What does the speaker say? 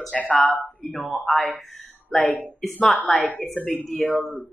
Checkup. You know, I like, it's not like it's a big deal.